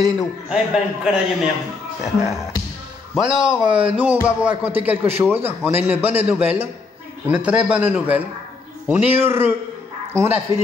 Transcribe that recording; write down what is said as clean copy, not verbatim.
Nous. Eh ben, de merde. Bon alors, nous, on va vous raconter quelque chose. On a une bonne nouvelle, une très bonne nouvelle. On est heureux. On a fait